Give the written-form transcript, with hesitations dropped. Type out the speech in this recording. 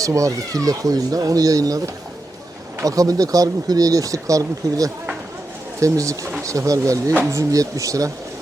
Vardı Kille Koyun'da. Onu yayınladık. Akabinde Kargınkürü'ye geçtik. Kargınkürü'de temizlik seferberliği. Üzüm 70 lira.